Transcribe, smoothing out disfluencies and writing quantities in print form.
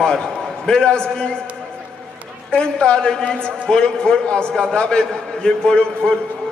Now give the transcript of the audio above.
Մեր ազգի այն տարրերից, որոնք որ ազգադավ են եւ որոնք որ